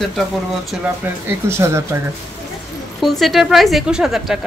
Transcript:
সেটটা পড়বে হচ্ছিল আপনার 21,000 টাকা। ফুল সেটের প্রাইস 21,000 টাকা।